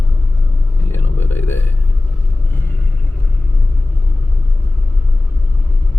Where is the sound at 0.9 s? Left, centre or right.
Centre.